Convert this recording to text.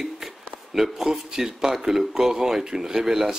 Ne prouve-t-il pas que le Coran est une révélation?